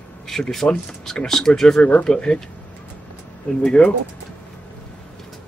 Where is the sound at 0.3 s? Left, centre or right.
Centre.